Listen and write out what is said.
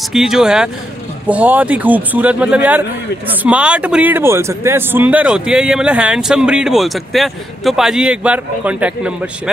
की जो है बहुत ही खूबसूरत, मतलब यार स्मार्ट ब्रीड बोल सकते हैं, सुंदर होती है ये, मतलब हैंडसम ब्रीड बोल सकते हैं। तो पाजी एक बार contact number share.